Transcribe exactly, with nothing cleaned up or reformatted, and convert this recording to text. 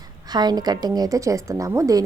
Hand cutting అయితే చేస్తున్నాము. దీని.